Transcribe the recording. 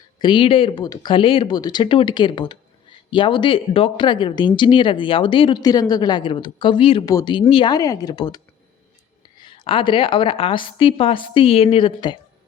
ಕ್ರೀಡೆ ಇರ್ಬೋದು, ಕಲೆ ಇರ್ಬೋದು, ಚಟುವಟಿಕೆ ಇರ್ಬೋದು, ಯಾವುದೇ ಡಾಕ್ಟ್ರ್ ಆಗಿರ್ಬೋದು, ಇಂಜಿನಿಯರ್ ಆಗಿರ್ಬೋದು, ಯಾವುದೇ ವೃತ್ತಿರಂಗಗಳಾಗಿರ್ಬೋದು, ಕವಿ ಇರ್ಬೋದು, ಇನ್ನು ಯಾರೇ ಆಗಿರ್ಬೋದು. ಆದರೆ ಅವರ ಆಸ್ತಿ ಪಾಸ್ತಿ ಏನಿರುತ್ತೆ.